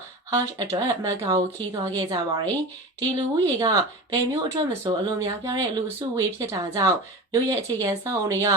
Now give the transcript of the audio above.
Hajj အတွက်မက္ကာကိုခရီးသွားခဲ့ကြပါတယ်။ဒီလူဦးရေကဘယ်မြို့အတွက်မဆိုအလွန်များပြားတဲ့လူအစုအဝေးဖြစ်တာကြောင့်မြို့ရဲ့အခြေခံအဆောက်အအုံတွေက